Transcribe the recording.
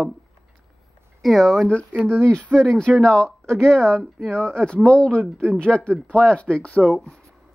You know, into these fittings here. Now, again, you know, it's molded injected plastic, so.